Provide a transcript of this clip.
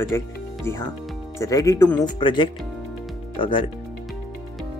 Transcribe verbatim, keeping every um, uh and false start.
Project. जी हाँ, ready to move project. तो अगर।